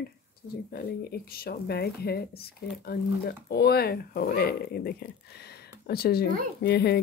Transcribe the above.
तो जी पहले ये एक शॉप बैग है, इसके अंदर ओए होए ये देखें। अच्छा जी, ये है।